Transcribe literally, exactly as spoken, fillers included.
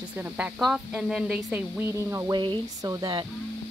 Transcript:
Just gonna back off, and then they say weeding away so that.